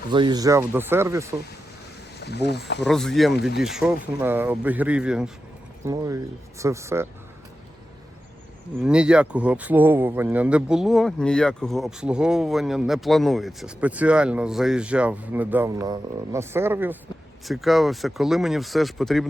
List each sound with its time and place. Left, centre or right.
0.1 s speech: centre
2.1 s speech: left
2.8 s speech: centre
8.8 s speech: centre